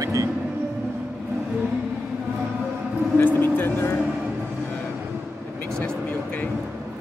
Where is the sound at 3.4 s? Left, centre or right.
Left.